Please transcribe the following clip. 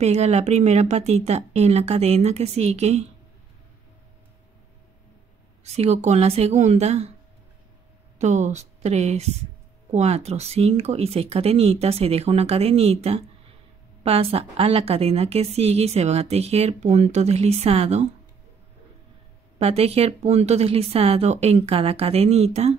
Pega la primera patita en la cadena que sigue. Sigo con la segunda. 2, 3, 4, 5 y 6 cadenitas. Se deja una cadenita. Pasa a la cadena que sigue y se va a tejer punto deslizado. Va a tejer punto deslizado en cada cadenita.